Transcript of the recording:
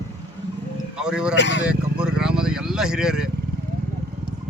ಅವರಿವರ ಅನ್ನದೇ ಕಬ್ಬೂರು ಗ್ರಾಮದ ಎಲ್ಲ ಹಿರಿಯರೇ.